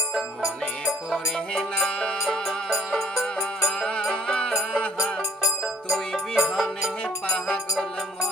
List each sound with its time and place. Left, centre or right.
1.5 s music: centre
3.8 s music: left
5.9 s music: centre
7.3 s music: centre